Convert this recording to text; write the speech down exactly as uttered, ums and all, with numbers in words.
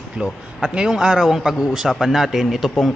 At ngayong araw ang pag-uusapan natin ito pong